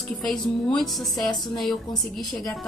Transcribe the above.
Que fez muito sucesso, né? Eu consegui chegar até